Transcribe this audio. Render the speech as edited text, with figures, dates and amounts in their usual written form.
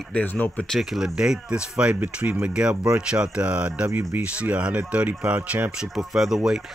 There's no particular date. This fight between Miguel Berchelt, WBC 130-pound champ, super featherweight,